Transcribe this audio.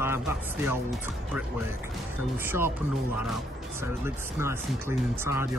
That's the old brickwork. So we've sharpened all that up so it looks nice and clean and tidy.